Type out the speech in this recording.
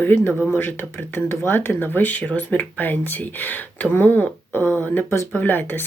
Відповідно, ви можете претендувати на вищий розмір пенсії. Тому не позбавляйте.